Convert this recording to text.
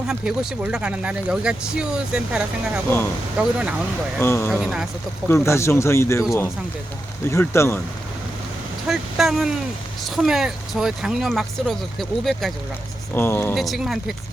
한 150 올라가는 날은 여기가 치유센터라 생각하고 여기로 나오는 거예요. 여기 나와서 또 걷고 그럼 다시 정상이 되고. 또 정상되고. 혈당은? 혈당은 처음에 저 당뇨 막 쓰러질 때 500까지 올라갔었어요. 근데 지금 한 100,